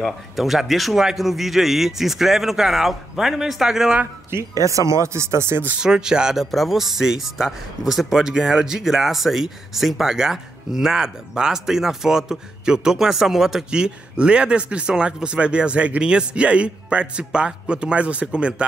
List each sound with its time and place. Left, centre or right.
0.0 s speech: centre
4.4 s speech: right
5.8 s speech: centre